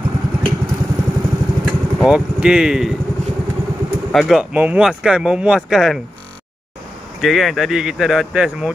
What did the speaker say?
Okey. Agak memuaskan, memuaskan. Okey kan, tadi kita dah test.